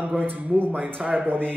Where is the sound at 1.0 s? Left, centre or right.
Right.